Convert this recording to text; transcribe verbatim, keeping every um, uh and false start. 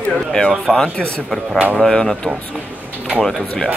Evo, fantje se pripravljajo na tonsko. Takole to izgleda.